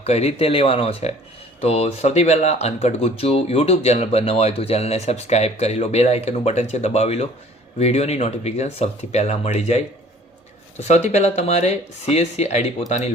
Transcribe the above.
કઈ રીતે લેવાનો છે? તો સૌથી પહેલાં અનકટ ગુજ્જુ યુટ્યુબ ચેનલ પર નવા હોય તો ચેનલને સબસ્ક્રાઈબ કરી લો, બેલ આઇકનનું બટન છે દબાવી લો, વિડીયોની નોટિફિકેશન સૌથી પહેલાં મળી જાય. તો સૌથી પહેલાં તમારે સીએસસી આઈડી પોતાની.